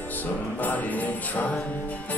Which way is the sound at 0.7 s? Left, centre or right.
Left.